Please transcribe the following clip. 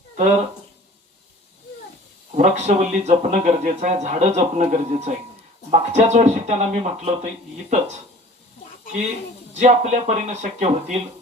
तर वृक्षवल्ली जपणं गरजेचं आहे, झाडं जपणं गरजेचं आहे. मागच्याच वर्षी त्यांना मी म्हटलं होतं इथंच की जे आपल्या परीनं शक्य होतील.